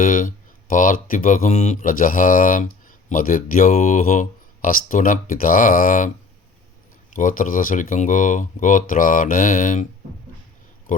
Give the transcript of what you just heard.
பார்த்திபகும் ரஜஹ மதித்யௌஹ அஸ்துன பிதா. கோத்திரத்தை சொல்லிக்கோங்கோ. கோத்ரானு.